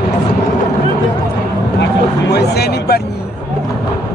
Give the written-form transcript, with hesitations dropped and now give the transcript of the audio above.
Mooy Seny Bargny.